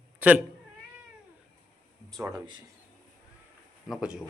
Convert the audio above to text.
चल, सोडा विषय, नको जेवू.